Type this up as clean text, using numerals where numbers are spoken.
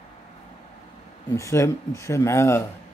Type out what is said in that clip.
مشى مع.